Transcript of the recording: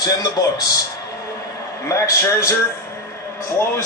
In the books. Max Scherzer closed.